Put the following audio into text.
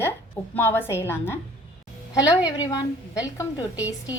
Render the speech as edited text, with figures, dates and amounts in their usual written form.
உப்புமாவை செய்யலாங்க. Hello everyone, welcome to tasty.